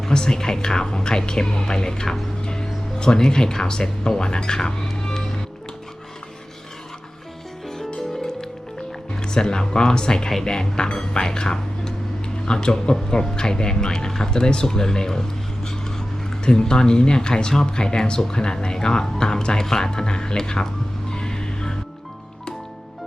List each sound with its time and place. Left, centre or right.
0.1 s speech: centre
9.2 s speech: centre
21.1 s music: centre